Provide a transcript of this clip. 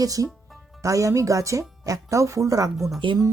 গেছি, তাই আমি গাছে একটাও ফুল রাখবো না। এমনি।